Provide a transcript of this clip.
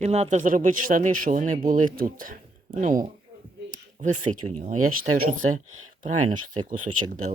І треба зробити штани, що вони були тут. Ну, висить у нього. Я вважаю, що це правильно, що цей кусочок дали.